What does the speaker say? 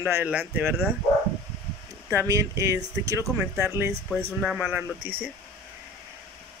Adelante, ¿verdad? También quiero comentarles pues una mala noticia.